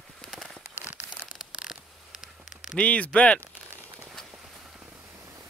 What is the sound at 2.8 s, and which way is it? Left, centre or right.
Speech, centre.